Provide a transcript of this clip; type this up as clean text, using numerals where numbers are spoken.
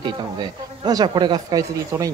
ていたので、あ、じゃあこれがスカイツリートレイン。